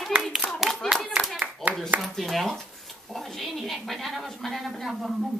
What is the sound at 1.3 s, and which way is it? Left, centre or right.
Clapping, right.